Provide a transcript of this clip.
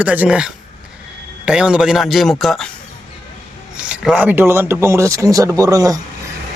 எடுத்தாச்சுங்க. Time வந்து பார்த்தீங்கன்னா 5:45. ராபிட்டோவில் தான் ட்ரிப்பை முடிச்ச ஸ்க்ரீன்ஷாட் போடுறேங்க.